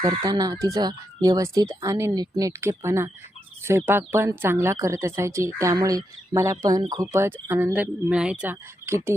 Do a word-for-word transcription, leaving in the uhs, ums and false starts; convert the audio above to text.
करताना तिचं व्यवस्थित आणि नीटनेटकेपणा, स्वयंपाक पण चांगला करत असायची. त्यामुळे मला पण खूपच आनंद मिळायचा की ती.